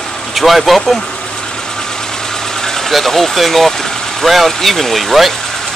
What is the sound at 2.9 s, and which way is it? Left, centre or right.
Speech, centre.